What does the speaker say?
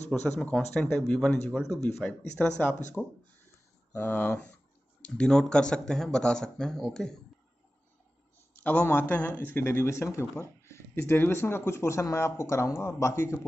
Process में constant है, V1 is equal to V5। इस तरह से आप इसको डिनोट कर सकते हैं, बता सकते हैं। ओके, अब हम आते हैं इसके डेरिवेशन के ऊपर। इस डेरिवेशन का कुछ पोर्शन मैं आपको कराऊंगा और बाकी के।